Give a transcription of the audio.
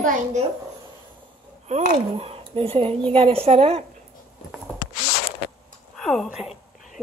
Binder. Oh, is it, you got it set up? Oh, okay.